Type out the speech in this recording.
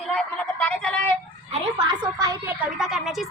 मला तर तारे झालाय. अरे, फार सोपं आहे ते. कविता करण्याची.